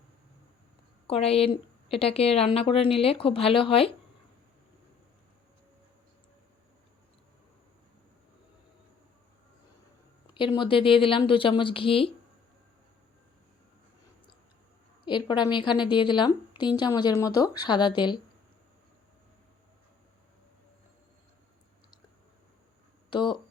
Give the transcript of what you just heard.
কড়াইয়ে এটাকে রান্না করে নিলে খুব ভালো হয়। এর মধ্যে দিয়ে দিলাম 2 চামচ ঘি। এরপর আমি এখানে দিয়ে দিলাম 3 চামচের মতো সাদা তেল। তো